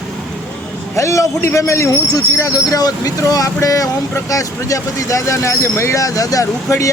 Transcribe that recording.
Hello ફૂડી family, હું છું ચિરાગ અગ્રાવત. મિત્રો, આપણે ઓમ પ્રકાશ પ્રજાપતિ દાદાને આજે મળ્યા. દાદા રૂખડિયા.